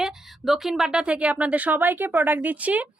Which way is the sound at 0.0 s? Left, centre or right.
Centre.